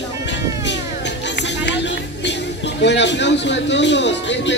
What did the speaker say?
Con el aplauso de todos.